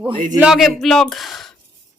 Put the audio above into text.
ব্লগে ব্লগ।